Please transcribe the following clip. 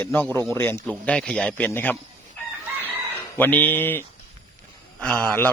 นอกโรงเรียนปลูกได้ขยายเป็นนะครับ วันนี้ เรา